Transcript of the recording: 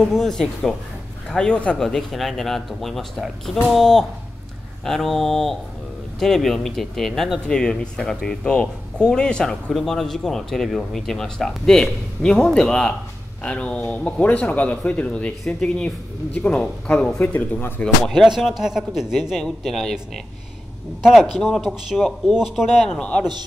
分析と対応策ができてないんだなと思いました。昨日、テレビを見てて、何のテレビを見てたかというと、高齢者の車の事故のテレビを見てました。で、日本では、高齢者の数が増えてるので、必然的に事故の数も増えてると思いますけども、減らすような対策って全然打ってないですね。ただ、昨日の特集はオーストラリアのある